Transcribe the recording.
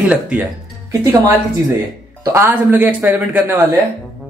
लगती है। कितनी कमाल की चीज है ये। तो आज हम लोग एक्सपेरिमेंट करने वाले हैं।